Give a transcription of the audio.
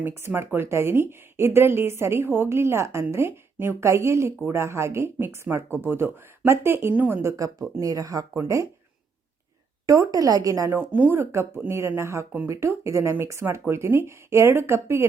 Mix ಮಾಡ್ಕೊಳ್ತಾ ಇದ್ದೀನಿ. ಇದರಲ್ಲಿ ಸರಿ ಹೋಗಲಿಲ್ಲ ಅಂದರೆ ನೀವು ಕೈಯಲ್ಲಿ ಕೂಡ ಹಾಗೆ ಮಿಕ್ಸ್ ಮಾಡ್ಕೋಬೋದು. ಮತ್ತು ಇನ್ನೂ 1 ಕಪ್ ನೀರು ಹಾಕ್ಕೊಂಡೆ. ಟೋಟಲ್ ಆಗಿ ನಾನು 3 ಕಪ್ ನೀರನ್ನು ಹಾಕ್ಕೊಂಡ್ಬಿಟ್ಟು ಇದನ್ನು ಮಿಕ್ಸ್ ಮಾಡ್ಕೊಳ್ತೀನಿ. 2 ಕಪ್ಪಿಗೆ.